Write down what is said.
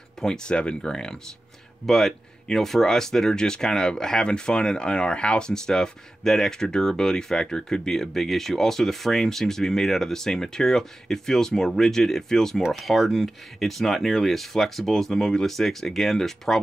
0.7 grams. But, you know, for us that are just kind of having fun in our house and stuff, that extra durability factor could be a big issue. Also, the frame seems to be made out of the same material. It feels more rigid. It feels more hardened. It's not nearly as flexible as the Mobula 6. Again, there's probably